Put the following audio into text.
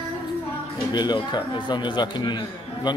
It'll be a little cut as long as I can, as long